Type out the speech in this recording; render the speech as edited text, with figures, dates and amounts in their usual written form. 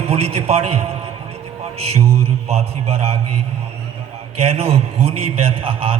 বলিতে পারে, সুর বাঁধিবার আগে কেন গুণী ব্যথা হান?